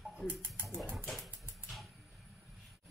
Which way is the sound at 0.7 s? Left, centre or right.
Centre.